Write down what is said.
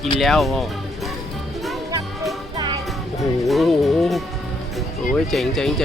กินแล้ว โอ้โห โอ้ยเจ๋งเจ๋งเจ๋ง.